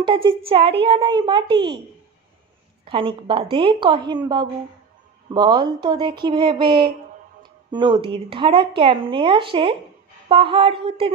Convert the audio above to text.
যে চারি আনাই মাটি। খানিক বাদে কহেন বাবু, বল তো দেখি ভেবে, নদীর ধারা কেমনে আসে পাহাড় হতে।